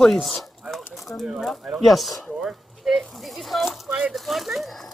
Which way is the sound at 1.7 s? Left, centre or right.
Centre.